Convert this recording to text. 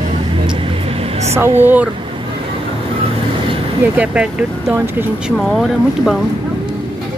Só o ouro. E aqui é perto de onde que a gente mora, muito bom.